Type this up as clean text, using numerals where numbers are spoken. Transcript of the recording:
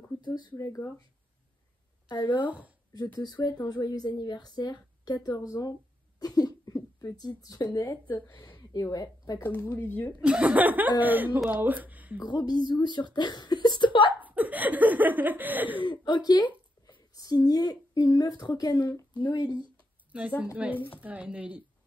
Couteau sous la gorge. Alors, je te souhaite un joyeux anniversaire, 14 ans, t'es une petite jeunette. Et ouais, pas comme vous les vieux. Waouh. Gros bisous sur ta fesse droite. Ok. Signé une meuf trop canon, Noélie. Ouais, ça, ouais, Noélie.